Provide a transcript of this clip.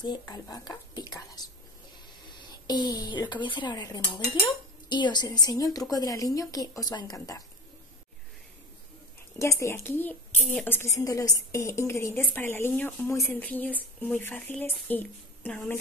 De albahaca picadas. Lo que voy a hacer ahora es removerlo y os enseño el truco del aliño que os va a encantar. Ya estoy aquí, os presento los ingredientes para el aliño, muy sencillos, muy fáciles y normalmente.